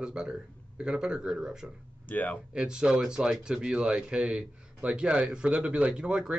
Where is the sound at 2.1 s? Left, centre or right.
Left.